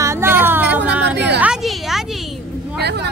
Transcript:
No, ¿Quieres una mordida? Allí, allí. ¿Quieres una